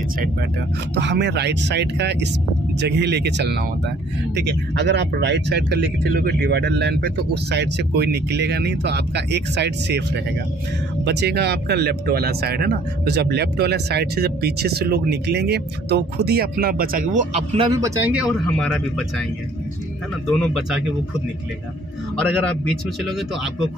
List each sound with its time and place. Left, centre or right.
0.9 s speech: right
11.1 s speech: right; by 18.2 s centre
18.6 s speech: centre
20.2 s speech: centre
22.4 s speech: centre